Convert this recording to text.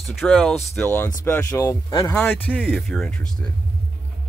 To Trails still on special, and high tea if you're interested.